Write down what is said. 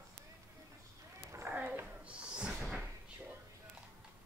Alright.